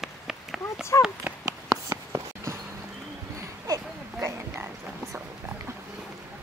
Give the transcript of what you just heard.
Watch out! Kaya na sa.